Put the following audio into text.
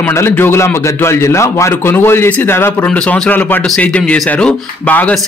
మండలం, జోగులాంబ గద్వాల జిల్లా. వారు కొనుగోలు చేసి దాదాపు 2 సంవత్సరాల పాటు సేద్యం చేశారు. బాగా.